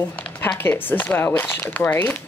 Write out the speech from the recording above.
Packets as well, which are great.